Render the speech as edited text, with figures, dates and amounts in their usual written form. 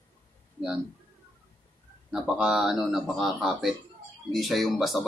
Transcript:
Yan. Napaka kapit. Hindi siya yung basta.